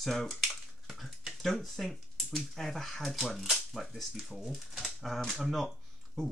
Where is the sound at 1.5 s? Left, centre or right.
Centre.